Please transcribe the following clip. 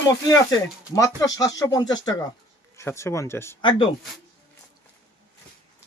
Muslin আছে মাত্র 750 টাকা। 750। একদম।